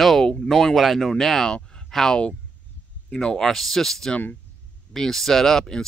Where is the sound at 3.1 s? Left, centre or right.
Centre.